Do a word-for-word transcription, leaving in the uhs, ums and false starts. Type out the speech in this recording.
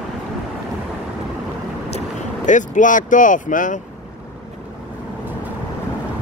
It's blocked off, man.